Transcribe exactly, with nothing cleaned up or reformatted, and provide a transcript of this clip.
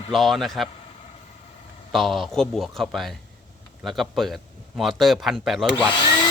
ล้อนะครับ ต่อขั้วบวกเข้าไป แล้วก็เปิดมอเตอร์ พันแปดร้อย วัตต์